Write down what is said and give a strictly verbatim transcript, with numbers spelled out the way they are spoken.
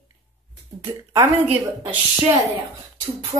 I'm gonna give a shout out to Pro.